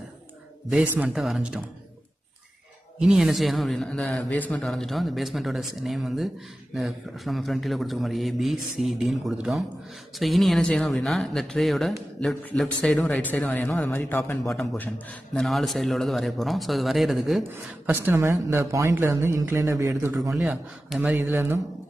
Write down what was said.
பேஸ்மெண்ட்டை வரைஞ்சிட்டோம். இனி என்ன செய்யணும் அப்படின்னா, இந்த பேஸ்மெண்ட் வரைஞ்சிட்டோம். இந்த பேஸ்மெண்ட்டோட நேம் வந்து இந்த நம்ம ஃப்ரண்ட்டில் கொடுத்துருக்க மாதிரி ABCDன்னு கொடுத்துட்டோம். ஸோ இனி என்ன செய்யணும் அப்படின்னா, இந்த ட்ரேயோட லெஃப்ட் சைடும் ரைட் சைடும் வரையணும். அது மாதிரி top and bottom portion இந்த நாலு சைடில் உள்ளது வரைய போகிறோம். ஸோ அது வரைகிறதுக்கு ஃபஸ்ட்டு நம்ம இந்த பாயிண்ட்ல இருந்து இன்க்ளைன் அப்படி எடுத்துகிட்டு இருக்கோம் இல்லையா, அதே மாதிரி இதுலேருந்தும்.